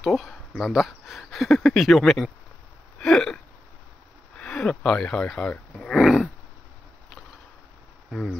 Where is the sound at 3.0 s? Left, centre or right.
Centre.